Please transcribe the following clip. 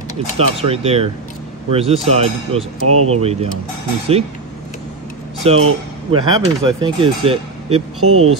It stops right there, whereas this side goes all the way down. Can you see? So what happens, I think, is that it pulls.